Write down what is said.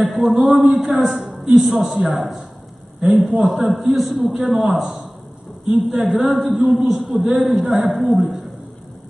Econômicas e sociais. É importantíssimo que nós, integrante de um dos poderes da República,